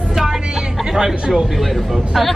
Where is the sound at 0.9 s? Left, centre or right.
Centre.